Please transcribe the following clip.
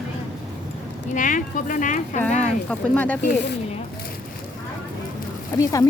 นี่นะ ครบแล้วนะทำได้ ขอบคุณมากนะพี่ ก็มีแล้ว พี่ทำ